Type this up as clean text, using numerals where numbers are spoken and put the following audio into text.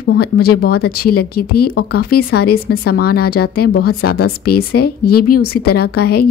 मुझे बहुत अच्छी लगी थी और काफ़ी सारे इसमें सामान आ जाते हैं, बहुत ज़्यादा स्पेस है। ये भी उसी तरह का है।